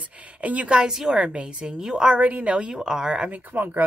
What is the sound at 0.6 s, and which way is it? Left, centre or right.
A woman's voice, right.